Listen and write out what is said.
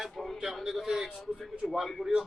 বরঞ্চ আমাদের কাছে এক্সক্লুসিভ কিছু ওয়াল ঘড়িও।